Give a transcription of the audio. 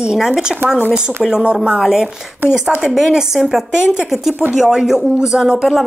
Invece qua hanno messo quello normale, quindi state bene sempre attenti a che tipo di olio usano per